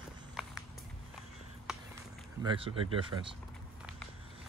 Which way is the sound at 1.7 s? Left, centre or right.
Centre.